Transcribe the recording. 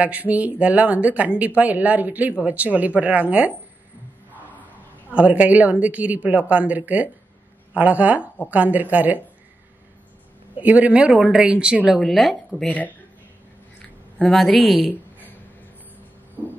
லக்ஷ்மி இதெல்லாம் வந்து கண்டிப்பாக எல்லார் வீட்லேயும் இப்போ வச்சு வழிபடுறாங்க. அவர் கையில் வந்து கீரிப்பிள்ளை உட்காந்துருக்கு, அழகாக உட்காந்துருக்காரு. இவருமே ஒரு 1.5 இன்ச்சு உள்ள குபேரர். அந்த மாதிரி.